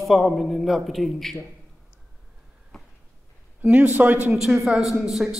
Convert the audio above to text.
Farming in Aberdeenshire. A new site in 2006